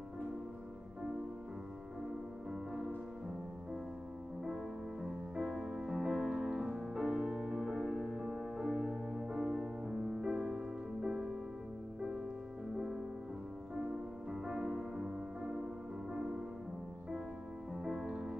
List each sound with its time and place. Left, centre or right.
5.0 s music: centre
12.7 s music: centre
14.3 s music: centre
18.0 s music: centre